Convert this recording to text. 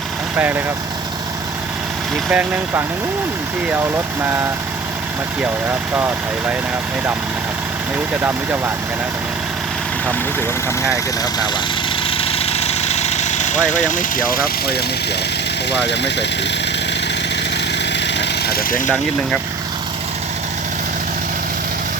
ทั้งแปลงเลยครับ อีกแปลงหนึ่งฝั่งทางนู้นที่เอารถมาเกี่ยวนะครับ ก็ไถไว้นะครับไม่ดำนะครับ ไม่รู้จะดำหรือจะหวานเหมือนกันนะตรงนี้มันทำรู้สึกว่ามันทำง่ายขึ้นนะครับนาหวาน อ้อยก็ยังไม่เขียวครับอ้อยยังไม่เขียว เพราะว่ายังไม่ใส่ปุ๋ย นะอาจจะเสียงดังนิดนึงครับ